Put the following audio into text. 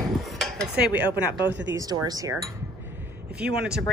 Let's say we open up both of these doors here. If you wanted to bring